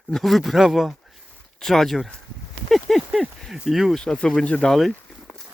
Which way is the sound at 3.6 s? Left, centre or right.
Centre.